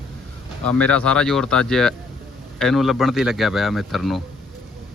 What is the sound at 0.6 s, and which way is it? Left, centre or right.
Speech, centre.